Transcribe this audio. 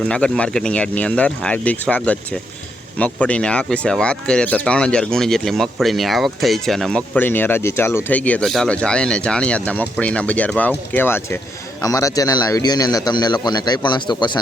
Junagadh marketing યાર્ડની અંદર હાર્દિક સ્વાગત છે. મગફળીની આવક વિશે વાત કરીએ તો 3000 ગુણી જેટલી મગફળીની આવક થઈ છે અને મગફળીની હરાજી ચાલુ થઈ ગઈ. તો ચાલો જાય ને જાણીએ આજના મગફળીના બજાર ભાવ કેવા છે. અમારા ચેનલના વિડીયોની અંદર તમને લોકોને કંઈ પણ વસ્તુ પસંદ